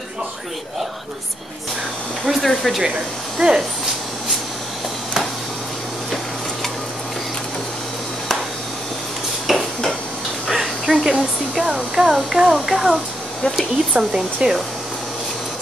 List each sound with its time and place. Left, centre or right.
2.4 s speech: centre
3.3 s speech: centre
9.5 s dishes: centre
10.5 s a sound: centre
11.1 s speech: centre
13.9 s speech: centre